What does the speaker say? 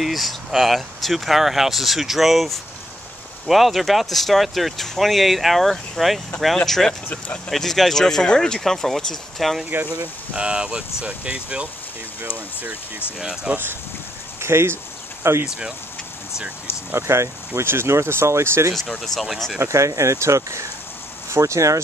These two powerhouses who drove, well, they're about to start their 28-hour, right, round trip. Right, these guys drove from, where did you come from? What's the town that you guys live in? What's Kaysville? Kaysville and Syracuse in Utah. What's Kaysville and Syracuse in Utah. Okay, which is north of Salt Lake City? Just north of Salt Lake City. Okay, and it took 14 hours.